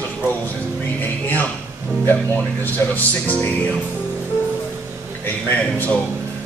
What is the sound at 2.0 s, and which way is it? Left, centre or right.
Speech, left.